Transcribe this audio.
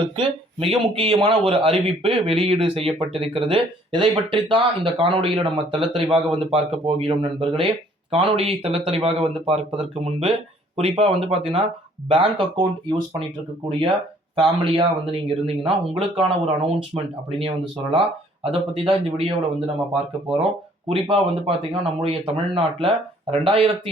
மிக முக்கியமான ஒரு அறிவிப்பு வெளியீடு செய்யப்பட்டிருக்கிறது. இதை பற்றி தான் இந்த காணொலியில நம்ம தெள்ளத்தெளிவாக வந்து பார்க்க போகிறோம் நண்பர்களே. காணொலியை தெள்ளத்தெளிவாக வந்து பார்ப்பதற்கு முன்பு குறிப்பா வந்து பார்த்தீங்கன்னா bank account use பண்ணிட்டு இருக்கக்கூடிய ஃபேமிலியா வந்து நீங்க இருந்தீங்கன்னா உங்களுக்கான ஒரு அனௌன்ஸ்மெண்ட் அப்படின்னே வந்து சொல்லலாம். அதை பத்தி தான் இந்த வீடியோவில் வந்து நம்ம பார்க்க போறோம். குறிப்பா வந்து பார்த்தீங்கன்னா நம்முடைய தமிழ்நாட்டில் 2000.